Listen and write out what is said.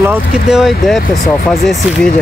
Laudo que deu a ideia, pessoal, fazer esse vídeo.